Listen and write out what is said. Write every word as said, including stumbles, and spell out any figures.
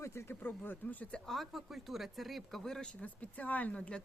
Тільки пробували, тому що це аквакультура, це рибка вирощена спеціально для.